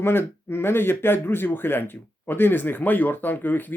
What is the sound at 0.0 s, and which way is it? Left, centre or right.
Speech, left.